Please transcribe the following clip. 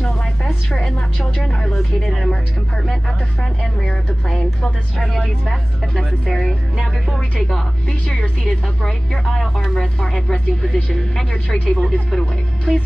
Life vests for in-lap children are located in a marked compartment at the front and rear of the plane. We'll distribute these vests if necessary. Now, before we take off, be sure your seat is upright, your aisle armrests are at resting position, and your tray table is put away. Please.